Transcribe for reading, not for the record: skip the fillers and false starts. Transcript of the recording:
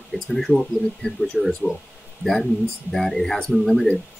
It's going to show up limit temperature as well. That means that it has been limited.